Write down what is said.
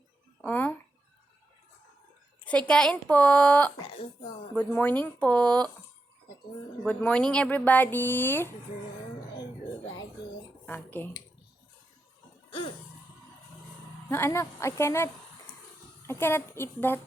Oh. Say kain po. Good morning po. Good morning, everybody. Everybody. Okay. No, anak, I cannot eat that.